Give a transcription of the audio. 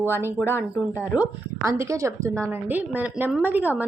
అని కూడా అంటుంటారు. అందుకే చెప్తున్నానండి, నెమ్మదిగా.